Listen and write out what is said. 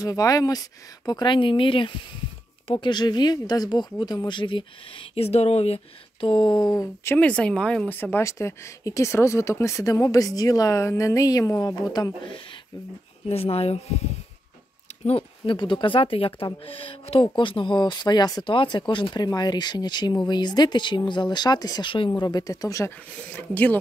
Розвиваємось, по крайній мірі, поки живі, і дасть Бог, будемо живі і здорові, то чимось займаємося, бачите, якийсь розвиток, не сидимо без діла, не ниємо або там, не знаю. Ну, не буду казати, як там, хто у кожного своя ситуація, кожен приймає рішення, чи йому виїздити, чи йому залишатися, що йому робити, то вже діло.